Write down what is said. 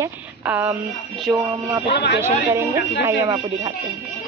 जो हम वहाँ पे प्रिपरेशन करेंगे। आइए हम आपको दिखाते हैं।